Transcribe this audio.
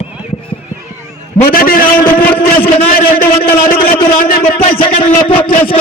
మొదటి రౌండ్ పూర్తి చేసుకున్నాయి. 200 అడుగుల దూరాన్ని 30 సెకండ్లలో పూర్తి చేసుకున్నాయి.